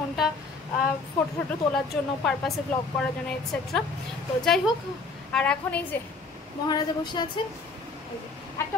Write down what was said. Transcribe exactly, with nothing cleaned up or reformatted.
ফোনটা photo photo তোলার জন্য, পারপাসে ব্লগ করার জন্য এটসেট্রা। তো যাই হোক, আর এখন এই যে মহারাজা বসে আছেন, এই যে একটা।